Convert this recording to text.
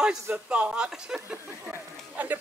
The thought. And to